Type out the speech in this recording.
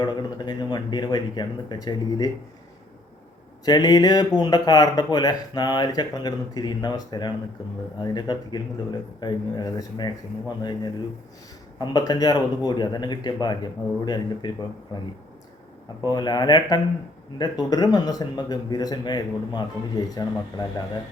അവിടെ കിടന്നിട്ട് കഴിഞ്ഞാൽ വണ്ടീനെ വലിക്കാണ്ട് നിൽക്കുക. ചെളിയിൽ പൂണ്ട കാറിന്റെ പോലെ നാല് ചക്രം കിടന്ന് തിരിയുന്ന അവസ്ഥയിലാണ് നിൽക്കുന്നത്. അതിന്റെ കത്തിക്കലും ഇതുപോലെ കഴിഞ്ഞു. ഏകദേശം മാക്സിമം വന്നു കഴിഞ്ഞാലൊരു 55-60 കോടി അതന്നെ കിട്ടിയ ഭാഗ്യം. അതോടുകൂടി അതിന്റെ പെരുപ്പം ഇളകി. അപ്പോൾ ലാലേട്ടന്റെ തുടരുമെന്ന സിനിമ ഗംഭീര സിനിമ ആയതുകൊണ്ട് മാത്രം വിജയിച്ചാണ് മക്കളല്ലാതെ.